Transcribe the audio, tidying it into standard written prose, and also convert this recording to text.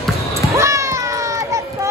Wow, let's go.